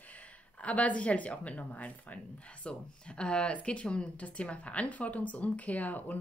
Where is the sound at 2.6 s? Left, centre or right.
Left.